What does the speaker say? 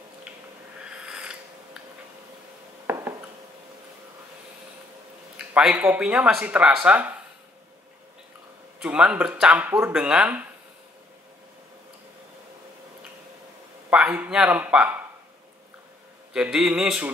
Pahit kopinya masih terasa, cuman bercampur dengan pahitnya rempah. Jadi ini